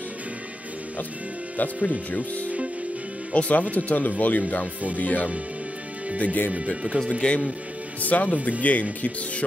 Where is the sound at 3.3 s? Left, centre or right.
Left.